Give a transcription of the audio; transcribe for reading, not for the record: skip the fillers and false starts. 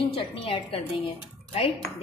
चटनी add कर देंगे, right.